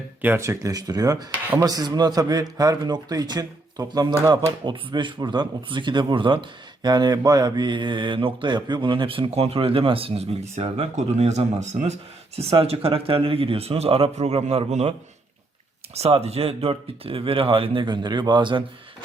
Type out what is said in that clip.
Gerçekleştiriyor. Ama siz buna tabi her bir nokta için toplamda ne yapar? 35 buradan, 32 de buradan. Yani baya bir nokta yapıyor. Bunun hepsini kontrol edemezsiniz bilgisayardan. Kodunu yazamazsınız. Siz sadece karakterleri giriyorsunuz. Ara programlar bunu sadece 4 bit veri halinde gönderiyor. Bazen